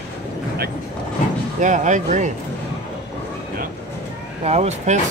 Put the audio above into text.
Yeah, I agree. Yeah. I was pissed.